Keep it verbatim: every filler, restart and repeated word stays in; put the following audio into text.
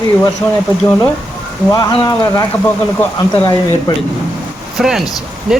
ఈ వర్షం నేపథ్యంలో వాహనాల రాకపోకలకు అంతరాయం ఏర్పడింది. ఫ్రెండ్స్.